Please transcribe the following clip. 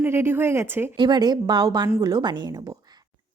Ready হয়ে গেছে। এবারে বাও বানগুলো বানিয়ে নেব।